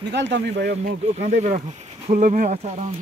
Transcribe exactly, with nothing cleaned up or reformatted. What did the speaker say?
निकालता मैं भाई, अब कंधे पे रखो, खुले में अच्छा आराम से।